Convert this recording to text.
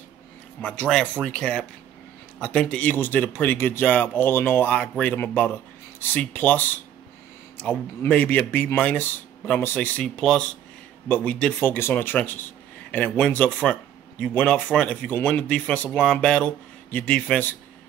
My draft recap. I think the Eagles did a pretty good job. All in all, I grade them about a C plus. Maybe a B minus, but I'm going to say C plus. But we did focus on the trenches, and it wins up front. You win up front. If you can win the defensive line battle, your defense